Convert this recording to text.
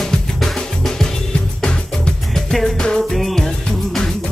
Eu tô bem assim.